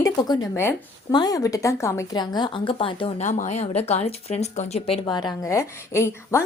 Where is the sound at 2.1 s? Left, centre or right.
Left.